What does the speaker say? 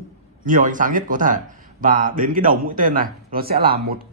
nhiều ánh sáng nhất có thể. Và đến cái đầu mũi tên này nó sẽ là một.